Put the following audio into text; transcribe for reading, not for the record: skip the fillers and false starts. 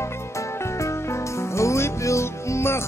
Выпил.